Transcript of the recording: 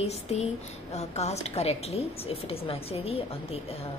Place the cast correctly. So if it is maxillary on the